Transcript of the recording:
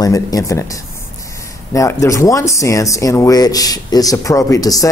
Limit infinite. Now, there's one sense in which it's appropriate to say